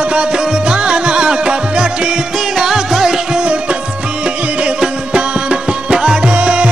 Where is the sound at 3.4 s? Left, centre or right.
Right.